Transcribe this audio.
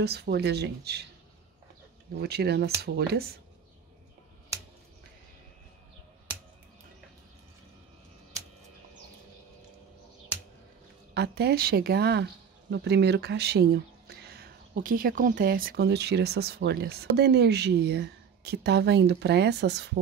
As folhas, gente. Eu vou tirando as folhas. Até chegar no primeiro cachinho. O que que acontece quando eu tiro essas folhas? Toda a energia que tava indo pra essas folhas.